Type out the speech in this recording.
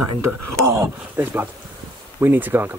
Oh, there's blood. We need to go and come.